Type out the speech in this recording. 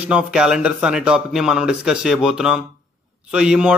Of calendars అనే టాపిక్ని మనం డిస్కస్ చేయబోతున్నాం. సో ఈ మోడల్.